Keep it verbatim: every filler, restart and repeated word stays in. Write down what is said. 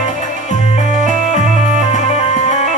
(no speech)